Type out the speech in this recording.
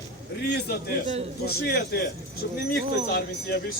Різати, душити, щоб не міг той цар Месія більше.